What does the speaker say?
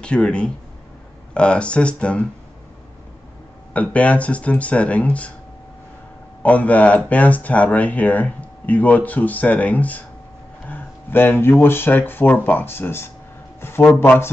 Security, System, Advanced System Settings. On the Advanced tab right here, you go to Settings. Then you will check four boxes. The four boxes.